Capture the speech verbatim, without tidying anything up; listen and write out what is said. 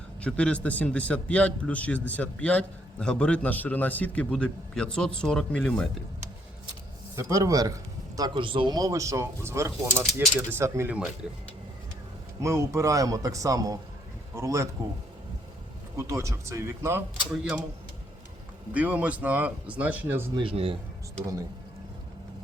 чотириста сімдесят п'ять плюс шістдесят п'ять, габаритна ширина сітки буде п'ятсот сорок міліметрів. Тепер верх. Також за умови, що зверху у нас є п'ятдесят міліметрів. Ми упираємо так само рулетку в куточок цей вікна проєму. Дивимось на значення з нижньої сторони.